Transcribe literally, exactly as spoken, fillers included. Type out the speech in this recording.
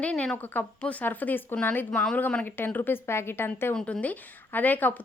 నేను ఒక cup Surf తీసుకున్నాను. ఇది మామూలుగా మనకి ten rupees packet అంతే ఉంటుంది. అదే కప్పు.